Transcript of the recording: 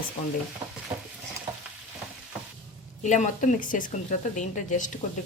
చేసుకోండి. ఇలా మొత్తం మిక్స్ చేసుకున్న తర్వాత దీంట్లో జస్ట్ కొద్ది.